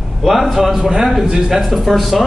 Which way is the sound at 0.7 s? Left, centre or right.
Centre.